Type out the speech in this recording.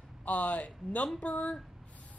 Number